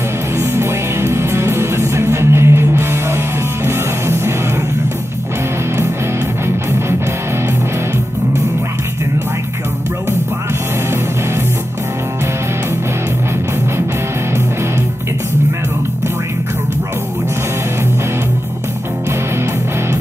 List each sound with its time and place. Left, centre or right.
0.4 s music: right
6.4 s music: right